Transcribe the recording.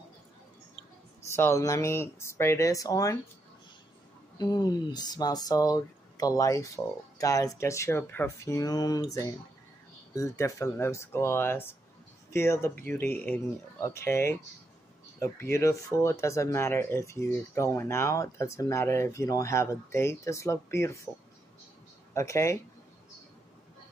So let me spray this on. Smells so delightful. Guys, get your perfumes and different lip gloss. Feel the beauty in you, okay? Look beautiful. It doesn't matter if you're going out. It doesn't matter if you don't have a date. Just look beautiful, okay?